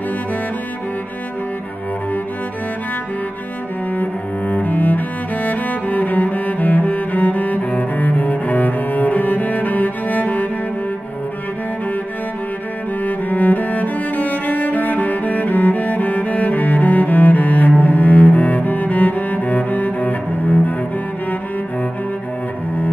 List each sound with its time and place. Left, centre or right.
3.9 s cello: left
13.0 s cello: left